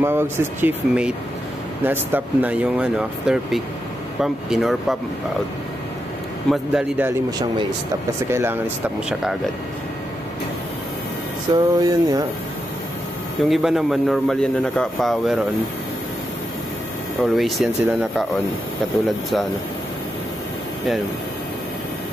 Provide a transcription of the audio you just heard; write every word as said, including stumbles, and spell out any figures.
Tumawag si chief mate na stop na yung ano, after peak, pump in or pump out. Mas dali-dali mo siyang may stop kasi kailangan stop mo siya kaagad. So, yun nga. Yung iba naman, normal yan na naka-power on. Always yan sila naka-on. Katulad sa ano. Yan.